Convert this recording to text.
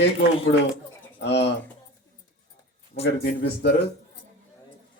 Cake ఇప్పుడు అమ్మగారికి తినిపిస్తారు.